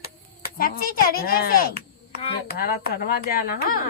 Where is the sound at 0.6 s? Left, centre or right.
Left.